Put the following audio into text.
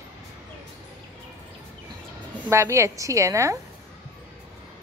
भाभी अच्छी है ना?